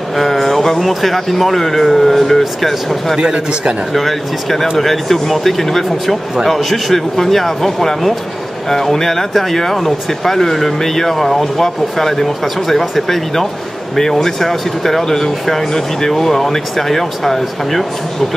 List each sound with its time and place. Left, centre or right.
0.1 s speech: centre
3.2 s speech: right
3.9 s speech: centre